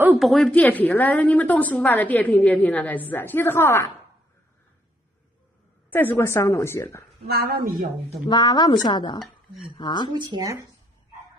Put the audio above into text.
哦，不会点评了，你们懂书法的点评点评那个是，写的好啊。这是个啥东西了？娃娃没要的。娃娃没啥的啊？出钱。